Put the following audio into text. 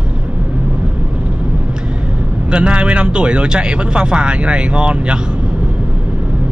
Gần 20 năm tuổi rồi chạy vẫn pha phà như này ngon nhỉ.